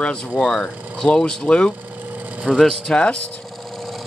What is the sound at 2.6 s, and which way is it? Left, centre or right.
Speech, centre.